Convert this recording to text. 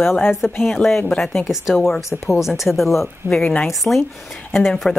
Well as the pant leg, but I think it still works. It pulls into the look very nicely. And then for the